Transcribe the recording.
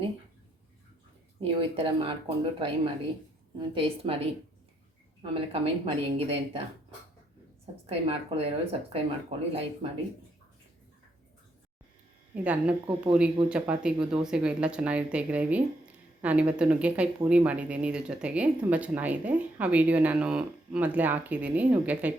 ನೀವು ಈ ಥರ ಮಾಡಿಕೊಂಡು ಟ್ರೈ ಮಾಡಿ, ಟೇಸ್ಟ್ ಮಾಡಿ, ಆಮೇಲೆ ಕಮೆಂಟ್ ಮಾಡಿ ಹೆಂಗಿದೆ ಅಂತ. ಸಬ್ಸ್ಕ್ರೈಬ್ ಮಾಡ್ಕೊಳ್ಳೋ ಇರೋರು ಸಬ್ಸ್ಕ್ರೈಬ್ ಮಾಡ್ಕೊಳ್ಳಿ, ಲೈಕ್ ಮಾಡಿ. ಇದು ಅನ್ನಕ್ಕೂ, ಪೂರಿಗೂ, ಚಪಾತಿಗೂ, ದೋಸೆಗೂ ಎಲ್ಲ ಚೆನ್ನಾಗಿರುತ್ತೆ ಗ್ರೇವಿ. ನಾನಿವತ್ತು ನುಗ್ಗೆಕಾಯಿ ಪೂರಿ ಮಾಡಿದ್ದೀನಿ ಇದ್ರ ಜೊತೆಗೆ, ತುಂಬ ಚೆನ್ನಾಗಿದೆ. ಆ ವಿಡಿಯೋ ನಾನು ಮೊದಲೇ ಹಾಕಿದ್ದೀನಿ ನುಗ್ಗೆಕಾಯಿ.